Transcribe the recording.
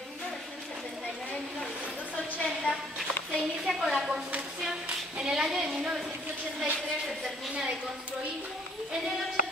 1979-1980 se inicia con la construcción. En el año de 1983 se termina de construir. En el